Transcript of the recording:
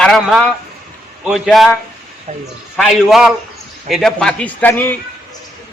আরামা, ওইটা সাইওয়াল, এটা পাকিস্তানি।